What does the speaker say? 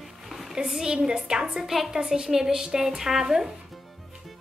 Das ist eben das ganze Pack, das ich mir bestellt habe.